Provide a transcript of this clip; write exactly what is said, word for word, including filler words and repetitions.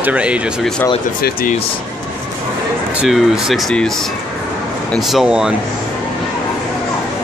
Different ages. So we could start like the fifties to sixties and so on.